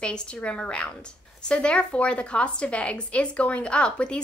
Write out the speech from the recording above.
Space to roam around. So therefore, the cost of eggs is going up with these